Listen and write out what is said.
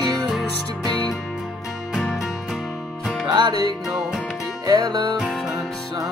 Used to be. Try to ignore the elephants.